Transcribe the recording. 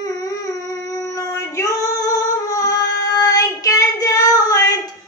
النجوم انكدرت.